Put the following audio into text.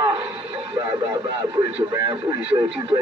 Bye, bye, bye, preacher man. Appreciate you.